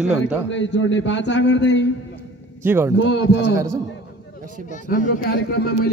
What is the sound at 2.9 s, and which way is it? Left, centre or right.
Speech, left.